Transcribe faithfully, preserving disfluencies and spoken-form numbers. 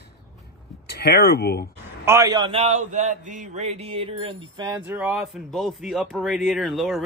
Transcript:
Terrible. All right, y'all, now that the radiator and the fans are off and both the upper radiator and lower